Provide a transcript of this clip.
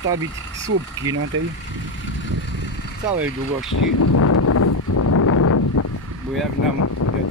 Stawić słupki na tej całej długości, bo jak nam te